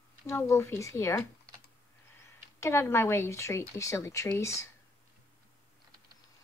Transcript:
No wolfies here. Get out of my way, you silly trees.